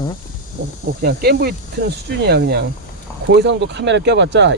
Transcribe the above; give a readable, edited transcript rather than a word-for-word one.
뭐 그냥 겜보이 트는 수준이야. 그냥 고해상도 카메라 껴봤자.